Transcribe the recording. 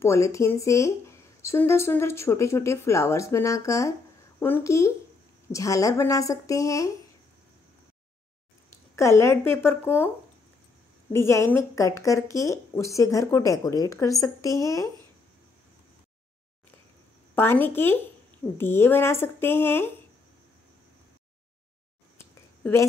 Polythene से सुंदर सुंदर छोटे छोटे फ्लावर्स बनाकर उनकी झालर बना सकते हैं। कलर्ड पेपर को डिजाइन में कट करके उससे घर को डेकोरेट कर सकते हैं। पानी के दिए बना सकते हैं। वैसे।